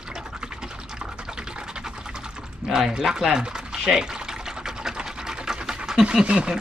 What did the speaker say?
Rồi lắc lên, shake.